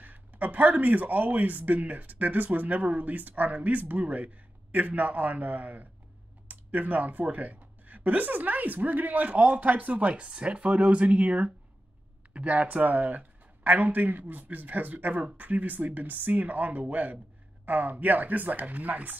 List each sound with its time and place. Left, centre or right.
0.0 s speech: right